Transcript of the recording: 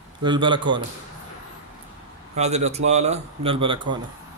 للبلكونة. هذه الإطلالة من البلكونة.